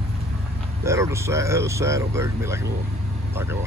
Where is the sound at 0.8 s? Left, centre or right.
Centre.